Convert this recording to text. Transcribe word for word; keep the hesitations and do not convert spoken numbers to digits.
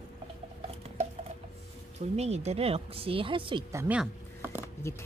돌멩이들을 혹시 할 수 있다면 이게.